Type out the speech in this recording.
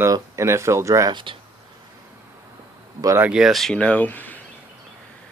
The NFL draft. But I guess, you know,